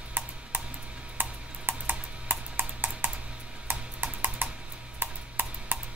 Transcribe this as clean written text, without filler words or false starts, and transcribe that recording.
(no speech)